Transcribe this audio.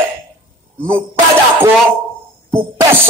Nou pa dakò pou pèsonn.